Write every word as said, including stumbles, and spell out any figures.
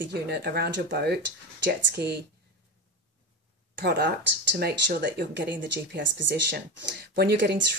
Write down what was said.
The unit around your boat, jet ski product to make sure that you're getting the G P S position. When you're getting